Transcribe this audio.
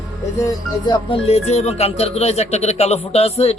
এই যে আপনার লেজে এবং কানকার গোড়ায় যে একটা করে কালো ফোঁটা আছে।